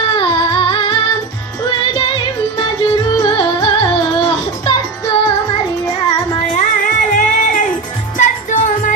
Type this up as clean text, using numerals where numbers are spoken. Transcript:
والقلب مجروح بده مريم يا ليلي بده.